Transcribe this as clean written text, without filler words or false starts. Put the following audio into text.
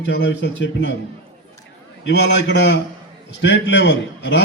చాలా విషయాలు చెప్పినారు. ఇవాళ ఇక్కడ స్టేట్ లెవెల్.